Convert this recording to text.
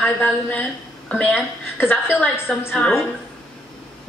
High value man? A man? Because I feel like sometimes. Nope.